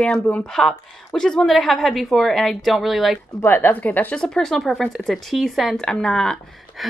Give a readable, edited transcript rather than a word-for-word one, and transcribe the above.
Bamboom Pop, which is one that I have had before and I don't really like, but that's okay. That's just a personal preference. It's a tea scent. I'm not